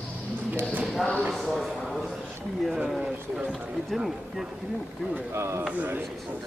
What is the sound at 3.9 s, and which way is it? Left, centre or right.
Speech, centre.